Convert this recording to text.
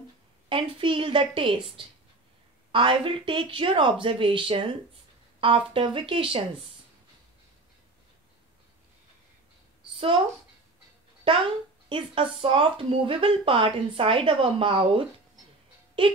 And feel the taste. I will take your observations after vacations. So, tongue is a soft movable part inside our mouth. It